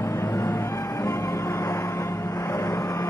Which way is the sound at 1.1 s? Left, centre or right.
Left.